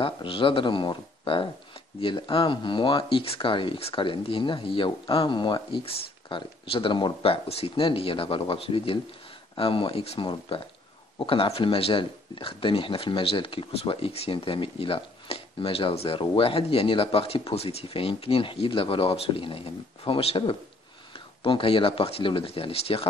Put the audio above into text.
الجذر المربع ديال 1 moins x carré. X carré عندي هنا هي 1 moins x carré، جذر مربع أس 2 اللي هي la valeur absolue ديال 1 moins x مربع. وكنعرف المجال، خدامين حنا في المجال quel que soit x ينتمي إلى المجال 0 1، يعني la partie positive، يعني يمكن لي نحيد la valeur absolue هنايا. مفهوم الشباب؟ Donc هي la partie الأولى درتيها الاشتقاق.